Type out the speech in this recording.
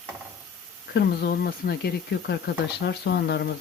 Kırmızı olmasına gerek yok arkadaşlar. Soğanlarımız